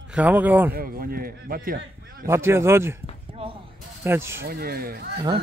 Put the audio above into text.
Kamo ga on? Evo ga, on je Matija. Matija, dođi. Nećeš. On je.